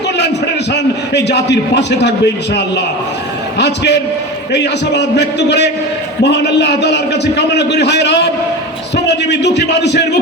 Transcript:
কল্যাণ federation এই জাতির পাশে থাকবে ইনশাআল্লাহ। আজকের এই আশাবাদ ব্যক্ত করে মহান আল্লাহ তাআলার কাছে কামনা করি, হায় রব, শ্রমজীবী দুঃখী মানুষের।